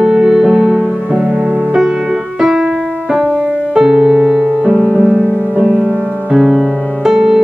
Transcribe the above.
(no speech)